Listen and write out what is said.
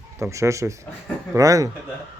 Там ще щось. Правильно?